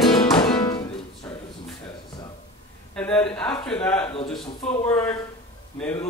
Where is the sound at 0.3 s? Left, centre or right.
Centre.